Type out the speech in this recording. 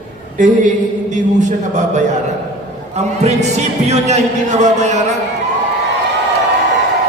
Eh, hindi ho siya nababayaran. Ang prinsipyo niya hindi nababayaran.